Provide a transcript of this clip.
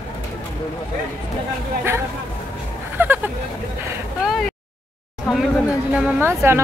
चावमिनखौनो जानोसै नामा? मा जानांगौ?